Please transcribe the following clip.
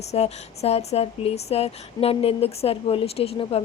Sir sir sir please sir, నన్ను ఎందుకు sir police station?